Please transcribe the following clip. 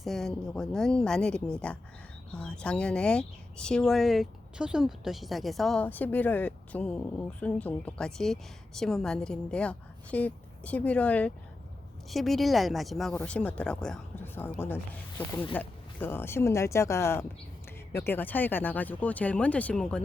요거는 마늘입니다. 작년에 10월 초순부터 시작해서 11월 중순 정도까지 심은 마늘인데요. 11월 11일 날 마지막으로 심었더라고요. 그래서 이거는 조금 심은 날짜가 몇 개가 차이가 나가지고 제일 먼저 심은 거는.